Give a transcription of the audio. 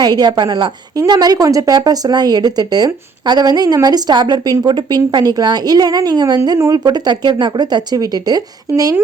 Idea பண்ணலாம். இந்த மாதிரி கொஞ்சம் பேப்பர்ஸ் எல்லாம் எடுத்துட்டு அதை வந்து இந்த மாதிரி ஸ்டாப்லர் பின் போட்டு பின் பண்ணிக்கலாம். இல்லைன்னா நீங்கள் வந்து நூல் போட்டு தைக்கிறதுனா கூட தச்சு விட்டுட்டு இந்த.